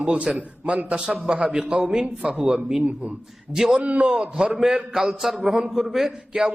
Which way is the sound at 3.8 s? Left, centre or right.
Right.